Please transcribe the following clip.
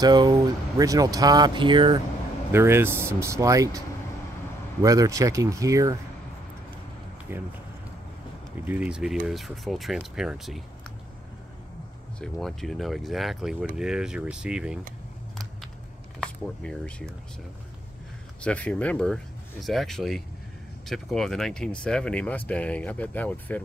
So original top here, there is some slight weather checking here. Again, we do these videos for full transparency. So they want you to know exactly what it is you're receiving. The sport mirrors here. So if you remember, it's actually typical of the 1970 Mustang. I bet that would fit.